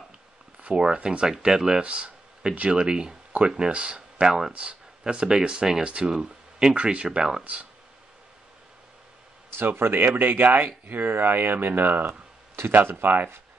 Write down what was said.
For things like deadlifts, agility, quickness, balance. That's the biggest thing, is to increase your balance. So for the everyday guy, here I am in 2005.